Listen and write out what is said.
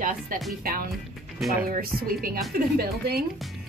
Dust that we found while we were sweeping up the building.